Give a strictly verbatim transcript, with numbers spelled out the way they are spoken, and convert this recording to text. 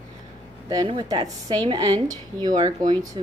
Then with that same end, you are going to